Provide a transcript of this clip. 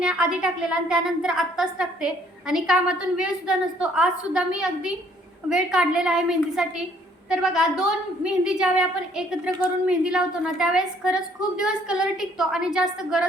आधी टाकलेला आणि त्यानंतर आत्ताच टाकते आणि कामातून वेळसुद्धा नसतो. आजसुद्धा मी अगदी वेळ काढलेला आहे मेहंदीसाठी. तर बघा, दोन मेहंदी ज्यावेळी आपण एकत्र करून मेहंदी लावतो ना, त्यावेळेस खरंच खूप दिवस कलर टिकतो आणि जास्त गरज.